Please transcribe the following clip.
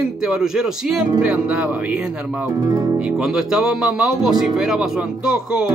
Barullero siempre andaba bien armado y cuando estaba mamao vociferaba su antojo.